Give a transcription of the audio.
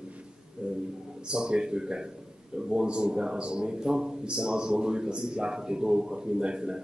Szakértőket vonzunk be az Omékra, hiszen azt gondoljuk, az itt látható dolgokat mindenkinek.